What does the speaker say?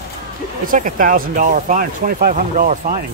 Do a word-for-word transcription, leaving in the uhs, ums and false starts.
It's like a thousand dollar fine, twenty-five hundred dollar fine.